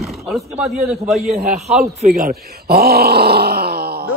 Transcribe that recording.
और उसके बाद ये देखो भाई, ये है हल्क फिगर।